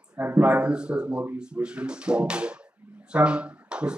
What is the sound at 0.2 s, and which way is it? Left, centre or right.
Speech, right.